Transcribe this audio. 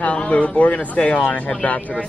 Loop. We're going to stay on and head back to the